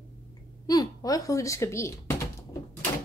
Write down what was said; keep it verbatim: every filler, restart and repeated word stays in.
Hmm, I wonder who this could be.